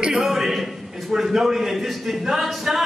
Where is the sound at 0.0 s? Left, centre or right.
Centre.